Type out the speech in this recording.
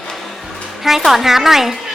ไฮสอนฮาร์ปหน่อย